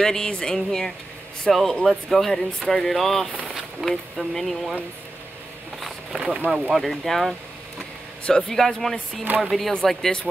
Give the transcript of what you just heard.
Goodies in here. So let's go ahead and start it off with the mini ones. Just put my water down. So if you guys want to see more videos like this.